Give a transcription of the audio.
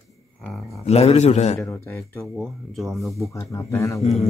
Library से उठाया? होता है एक तो वो जो हम लोग बुखार नापता है ना वो।